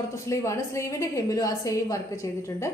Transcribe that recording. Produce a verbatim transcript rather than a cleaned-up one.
Sleeve ആണ്. സ്ലീവിന്റെ ഹെമ്മിലും ആ same work ചെയ്തിട്ടുണ്ട്.